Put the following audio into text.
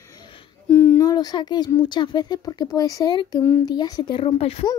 No lo saques muchas veces porque puede ser que un día se te rompa el funda.